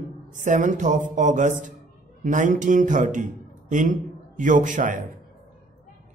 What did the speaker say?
7th of August 1930 in Yorkshire.